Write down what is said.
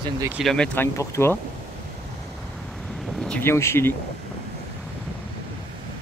Dizaine de kilomètres rien que pour toi. Et tu viens au Chili.